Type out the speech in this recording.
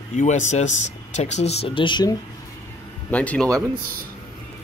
USS Texas Edition 1911s.